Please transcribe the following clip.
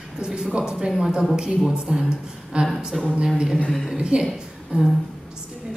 Because we forgot to bring my double keyboard stand, so ordinarily everything is over here. Just give me